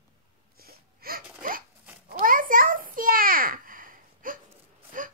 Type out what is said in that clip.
我要小霞。